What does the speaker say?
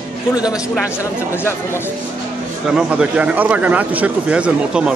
كله ده مسؤول عن سلامه الغذاء في مصر. تمام حضرتك، يعني 4 جامعات يشاركوا في هذا المؤتمر.